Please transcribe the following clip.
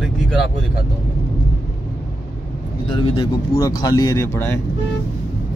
खरीदी कर आपको दिखाता हूँ। इधर भी देखो पूरा खाली एरिया पड़ा है।